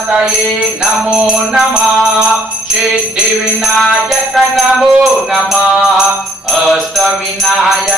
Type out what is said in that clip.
नमो नमः. सिद्धिविनायक नमो नमः. अष्टविनायक.